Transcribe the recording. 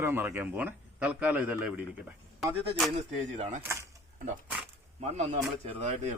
നിറയ്ക്കാൻ പോവാണ്. തൽക്കാലം ഇതെല്ലാം ഇവിടെ ഇരിക്കട്ടെ. ആദ്യത്തെ ചെയ്യുന്ന സ്റ്റേജ് ഇതാണ് കണ്ടോ. മണ്ണൊന്ന് നമ്മൾ ചെറുതായിട്ട്.